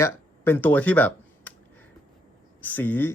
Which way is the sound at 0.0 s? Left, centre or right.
Centre.